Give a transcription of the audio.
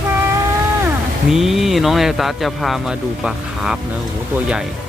นี่น้องไนตัสจะพามาดูปลาคาร์ฟนะโอ้โหตัวใหญ่